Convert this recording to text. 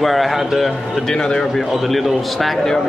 Where I had the dinner there, or the little snack there.